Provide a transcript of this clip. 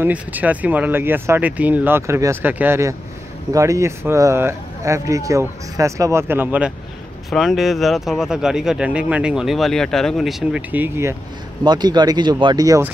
1986 model लगी है, 3.5 लाख रुपया इसका कह रहे हैं। गाड़ी ये FD के फैसलाबाद का नंबर है। फ्रंट ज़रा थोड़ा बहुत गाड़ी का डेंटिंग वेंटिंग होने वाली है, टायरों कंडीशन भी ठीक ही है। बाकी गाड़ी की जो बॉडी है उसकी।